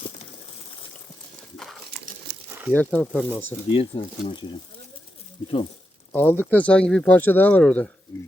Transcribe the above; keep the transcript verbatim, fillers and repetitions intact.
Diğer taraftan mı alsak? Diğer taraftan açacağım. Mito. Aldık da sanki bir parça daha var orada.